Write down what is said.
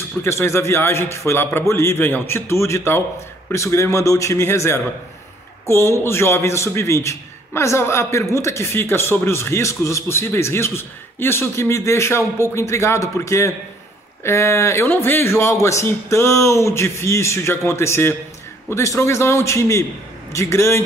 Por questões da viagem, que foi lá para Bolívia, em altitude e tal. Por isso o Grêmio mandou o time em reserva, com os jovens da Sub-20. Mas a pergunta que fica sobre os riscos, os possíveis riscos, isso que me deixa um pouco intrigado, porque eu não vejo algo assim tão difícil de acontecer. O The Strongest não é um time de grande